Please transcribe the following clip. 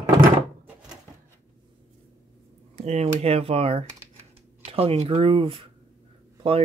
And we have our tongue and groove pliers.